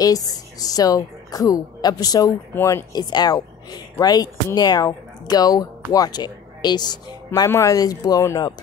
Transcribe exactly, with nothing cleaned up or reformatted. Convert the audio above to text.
It's so cool. Episode one is out right now. Go watch it. It's my mind is blown up.